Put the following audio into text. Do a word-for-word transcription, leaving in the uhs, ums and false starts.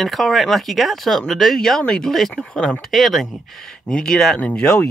In the car acting like you got something to do. Y'all need to listen to what I'm telling you. You need to get out and enjoy.